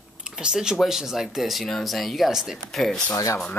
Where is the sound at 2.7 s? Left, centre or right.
Centre.